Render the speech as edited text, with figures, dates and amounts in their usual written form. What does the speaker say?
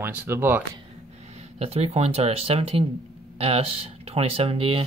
Coins to the book. The three coins are 17S, 27D,